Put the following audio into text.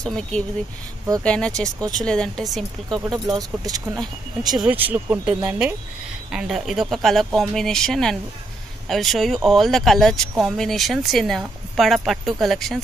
So మీకు ఇది work అయినా చేసుకోవచ్చు, లేదంటే సింపుల్గా కూడా బ్లౌజ్ కుట్టించుకున్న మంచి రిచ్ లుక్ ఉంటుందండి. అండ్ ఇదొక colour combination. And I will show you all the colour combinations in Uppada pattu collections.